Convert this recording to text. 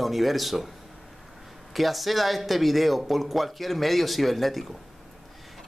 Universo que acceda a este video por cualquier medio cibernético.